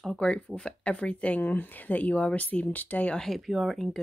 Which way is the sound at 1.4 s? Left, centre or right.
Left.